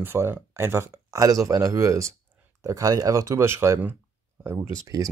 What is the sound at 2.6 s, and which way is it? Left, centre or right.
Speech, right.